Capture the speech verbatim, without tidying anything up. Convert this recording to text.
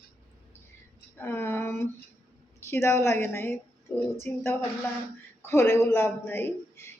খিদাও লাগে নাই, তো চিন্তা ভাবনা করেও লাভ নাই।